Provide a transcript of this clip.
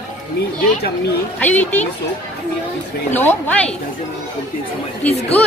Mi, dia macam mi. Are you eating? Mi soup. It's very No, why? Doesn't contain so much. It's good.